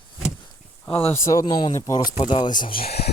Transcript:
Але все одно вони порозпадалися вже.